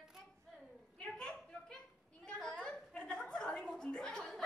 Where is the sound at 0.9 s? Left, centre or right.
Centre.